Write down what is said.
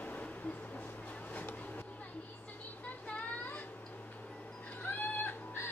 息子の花を迎えに祝いに一緒に行ったんだ。